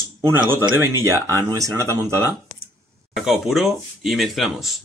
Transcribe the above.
Una gota de vainilla a nuestra nata montada, cacao puro y mezclamos.